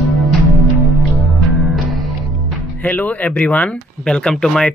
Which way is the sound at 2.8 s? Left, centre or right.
Left.